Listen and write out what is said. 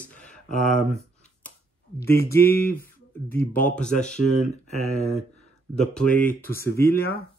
They gave the ball possession and the play to Sevilla.